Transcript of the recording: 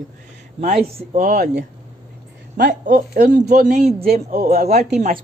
Mas, olha, mas eu não vou nem dizer, agora tem mais.